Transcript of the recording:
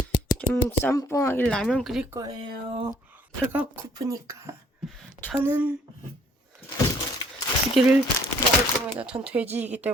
좀 쌈뽕하게 라면 끓일 거예요. 배가 고프니까 저는 두 개를 먹을 겁니다. 전 돼지이기 때문에.